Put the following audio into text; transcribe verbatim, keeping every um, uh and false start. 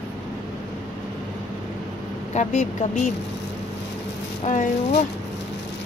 Kabib, kabib. Aywa.